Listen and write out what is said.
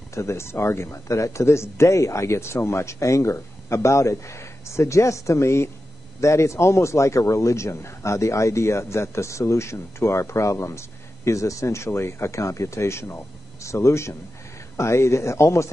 to this argument, that to this day I get so much anger about it, suggests to me that it's almost like a religion, the idea that the solution to our problems is essentially a computational solution. It almost